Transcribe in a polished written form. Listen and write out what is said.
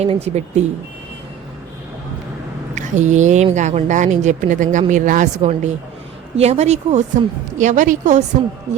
నుంచి పెట్టి ఏమి కాకుండా నేను చెప్పిన విధంగా మీరు రాసుకోండి. ఎవరి కోసం, ఎవరి కోసం?